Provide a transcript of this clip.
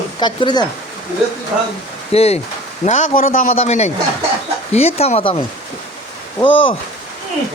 কাজ করে দেন। কে না, কোনো থামাথামি নেই। কি থামাথামি? ও।